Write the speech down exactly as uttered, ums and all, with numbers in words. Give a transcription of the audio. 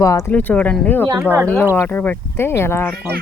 బాతులు చూడండి, ఒక బౌల్లో వాటర్ పెడితే ఎలా ఆడుకుంటున్నాయి.